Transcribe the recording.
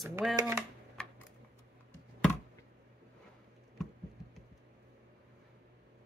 Well.